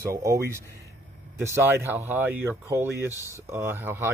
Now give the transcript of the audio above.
So always decide how high your coleus, how high